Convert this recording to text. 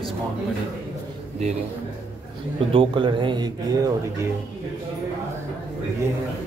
Discount पर दे रहे हैं। तो दो कलर हैं, एक ये है और एक ये है। ये है।